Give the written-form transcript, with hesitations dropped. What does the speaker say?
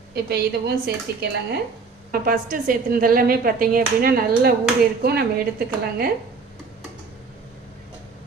இப்போ இதுவும் சேர்த்திக்கலாங்க. ஃபஸ்ட்டு சேர்த்துனது எல்லாமே பார்த்தீங்க அப்படின்னா நல்லா ஊறி இருக்கும். நம்ம எடுத்துக்கலாங்க.